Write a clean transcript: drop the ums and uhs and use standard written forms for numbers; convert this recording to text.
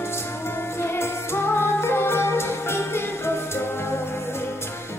Suknię złotą i tylko stoi.